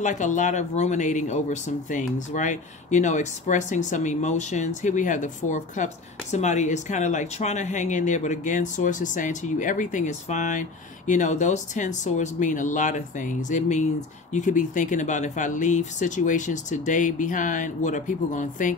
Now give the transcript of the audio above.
Like a lot of ruminating over some things, right? You know, expressing some emotions. Here we have the Four of Cups. Somebody is kind of like trying to hang in there, but again, Source is saying to you, everything is fine. You know, those 10 swords mean a lot of things. It means you could be thinking about, if I leave situations today behind, what are people going to think?